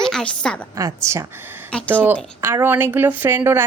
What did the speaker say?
আর সাবা। আচ্ছা, তো আরো অনেকগুলো ফ্রেন্ড ওর।